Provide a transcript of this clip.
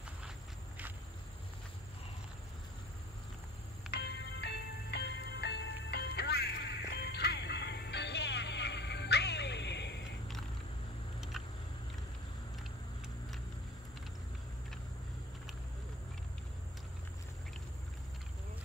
(no speech)